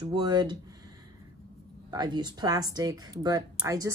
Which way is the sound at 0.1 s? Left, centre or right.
Centre.